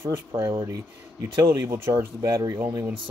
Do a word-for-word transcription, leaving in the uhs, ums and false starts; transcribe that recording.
First priority. Utility will charge the battery only when